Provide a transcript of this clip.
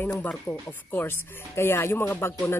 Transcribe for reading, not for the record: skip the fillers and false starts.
Ng barko, of course. Kaya yung mga bag ko.